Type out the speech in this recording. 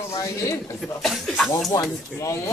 Right here. 1-1. 1-1.